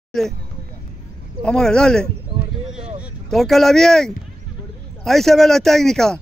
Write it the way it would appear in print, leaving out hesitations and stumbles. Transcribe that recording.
Vamos a ver, dale. Tócala bien. Ahí se ve la técnica.